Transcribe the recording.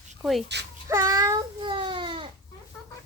কই?